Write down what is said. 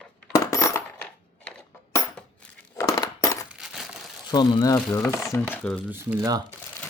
Sonra ne yapıyoruz? Şunu çıkarıyoruz. Bismillah.